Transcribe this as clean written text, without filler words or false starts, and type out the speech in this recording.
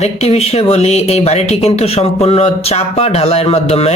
আরেকটি বিষয় বলি, এই বাড়িটি কিন্তু সম্পূর্ণ চাপা ঢালাইয়ের মাধ্যমে।